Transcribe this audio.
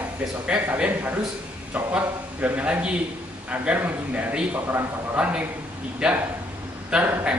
Besoknya kalian harus copot filmnya lagi agar menghindari kotoran-kotoran yang tidak tertempel.